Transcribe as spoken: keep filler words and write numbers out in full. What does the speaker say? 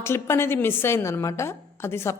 Clip అనేది miss అయిందనమాట. అది.